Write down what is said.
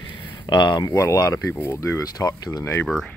What a lot of people will do is talk to the neighbor.